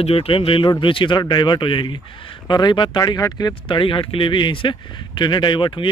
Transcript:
जो train rail road bridge की तरफ डाइवर्ट हो जाएगी। और रही बात ताड़ीघाट के लिए, तो ताड़ीघाट के लिए भी यहीं से ट्रेनें डाइवर्ट होंगी।